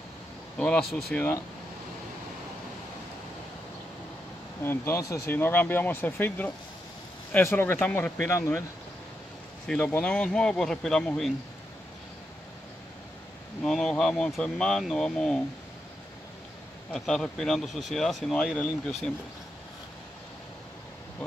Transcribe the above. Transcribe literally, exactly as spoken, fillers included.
Toda la suciedad. Entonces, si no cambiamos ese filtro, eso es lo que estamos respirando, mira. Si lo ponemos nuevo, pues respiramos bien. No nos vamos a enfermar, no vamos a estar respirando suciedad, sino aire limpio siempre.